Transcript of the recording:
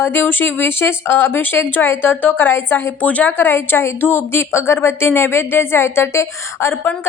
दिवशी विशेष अभिषेक जो आहे तर तो करायचा आहे, पूजा करायची आहे, धूप दीप अगरबत्ती नैवेद्य जे आहे तर ते अर्पण.